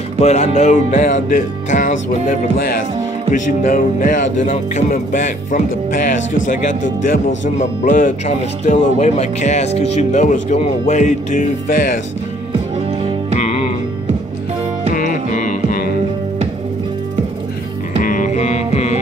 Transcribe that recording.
But I know now that times will never last. 'Cause you know now that I'm coming back from the past. 'Cause I got the devils in my blood trying to steal away my cash. 'Cause you know it's going way too fast.